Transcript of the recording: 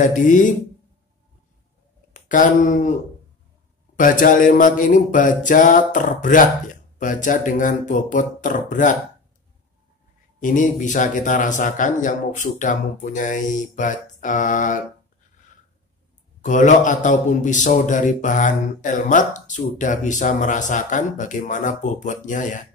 Jadi kan baja Elmax ini baja terberat ya, baja dengan bobot terberat. Ini bisa kita rasakan yang sudah mempunyai golok ataupun pisau dari bahan Elmax sudah bisa merasakan bagaimana bobotnya ya.